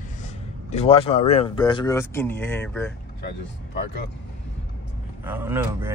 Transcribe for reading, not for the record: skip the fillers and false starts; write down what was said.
Just watch my rims, bro. It's real skinny in here, bro. Should I just park up? I don't know, bro.